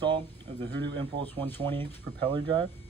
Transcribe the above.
Install of the Hoodoo Impulse 120 propeller drive.